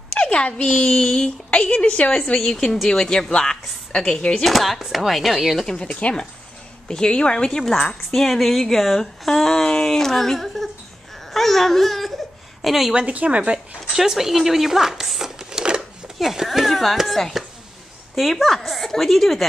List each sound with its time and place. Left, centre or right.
0.1 s a woman's voice: left
4.5 s a woman's voice: centre
5.7 s a woman's voice: centre
12.9 s a woman's voice: right
13.9 s a woman's voice: centre